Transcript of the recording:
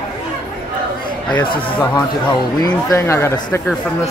I guess this is a haunted Halloween thing. I got a sticker from this.